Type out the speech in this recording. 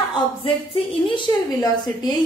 ऑब्जेक्टची initial velocity आहे.